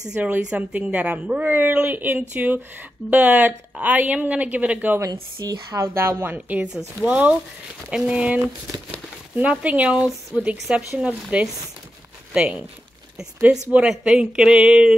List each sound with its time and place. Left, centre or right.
0.1 s a woman's voice: centre
5.4 s a woman's voice: right
5.8 s a woman's voice: right
6.3 s a woman's voice: right
9.4 s a woman's voice: centre
10.7 s speech: centre
13.8 s speech: centre